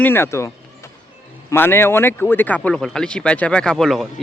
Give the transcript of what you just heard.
না তো, মানে অনেক ওই যে কাপল হল, খালি চিপাই চাপাই কাপল হল।